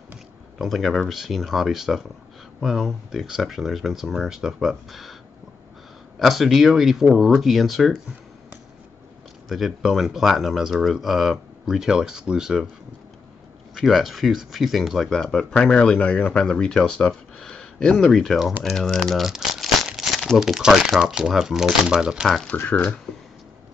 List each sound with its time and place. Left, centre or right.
0.6 s speech: centre
6.1 s speech: centre
9.5 s speech: centre
13.7 s speech: centre
22.5 s speech: centre